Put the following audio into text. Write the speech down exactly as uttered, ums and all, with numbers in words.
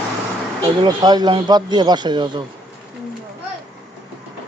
এগুলো ফাইজলামি বাদ দিয়ে বাসায় যাও তো।